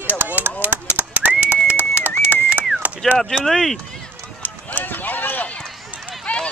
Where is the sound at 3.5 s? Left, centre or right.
Centre.